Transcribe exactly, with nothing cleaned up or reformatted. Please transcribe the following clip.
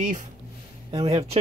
Beef, and we have chicken.